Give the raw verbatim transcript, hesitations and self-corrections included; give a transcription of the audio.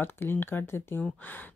Clean कर देती हूँ।